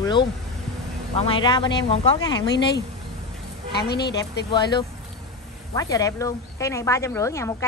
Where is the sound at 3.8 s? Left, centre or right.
Left.